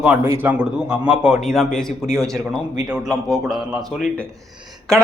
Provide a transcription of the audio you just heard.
அட்வைஸ்லாம் கொடுத்து உங்கள் அம்மா அப்பாவை நீ தான் பேசி புரிய வச்சிருக்கணும், வீட்டை விட்டுலாம் போகக்கூடாதுலாம் சொல்லிட்டு.